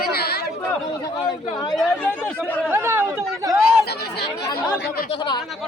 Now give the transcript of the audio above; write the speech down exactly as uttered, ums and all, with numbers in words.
না।